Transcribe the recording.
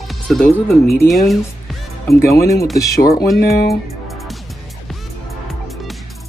So those are the mediums. I'm going in with the short one now.